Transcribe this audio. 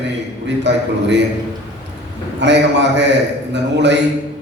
உரித்தாய்க் கொள்கிறேன். அநேகமாக இந்த நூலை